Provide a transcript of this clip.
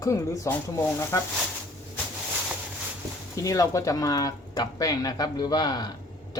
ครึ่งหรือ 2 ชั่วโมงนะครับ ทีนี้เราก็จะมากลับแป้งนะครับ หรือว่าจะ